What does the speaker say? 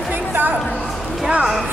I think that, yeah.